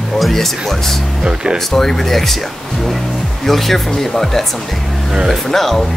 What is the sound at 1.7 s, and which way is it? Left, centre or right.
Speech, centre.